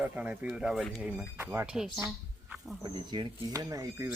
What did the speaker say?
અટાણે પીવરાવેલી છે એમાં વાટ. ઠીક, હા. ઓલી ઝીણકી છે ને એ.